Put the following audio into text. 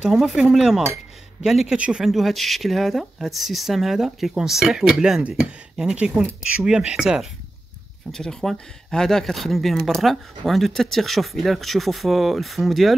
حتى هما فيهم les marques. كاع اللي كتشوف عنده هذا الشكل هذا، هذا ال système هذا كيكون صحيح و blindé، يعني كيكون شوية محترف، فهمت الاخوان؟ هذا كتخدم به من برا وعنده حتى التيق. شوف الا كتشوفوا في الفم ديالو.